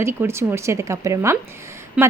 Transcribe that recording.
குடிச்சு முடிச்சதுக்கப்புறமா.